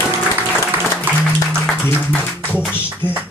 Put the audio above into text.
今もこうして。